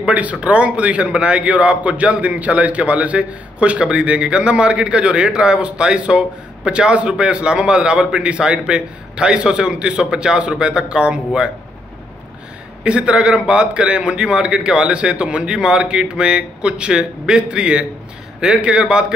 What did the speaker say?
बड़ी strong position बनाएगी और आपको जल्द इंशाल्लाह इसके हवाले से खुशखबरी देंगे। गंदम मार्केट का जो रेट रहा है वो 2750 रुपये, इस्लामाबाद रावलपिंडी साइड पे 2800 से 2950 रुपये तक काम हुआ है। इसी तरह अगर हम बात करें मुंजी मार्केट के हवाले से तो मुंजी मार्केट में कुछ बेहतरी है। रेट की अगर बात।